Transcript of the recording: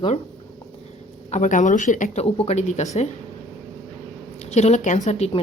আবার গামা রশ্মির একটা উপকারী দিক আছে, সেটা হলো ক্যান্সার ট্রিটমেন্ট।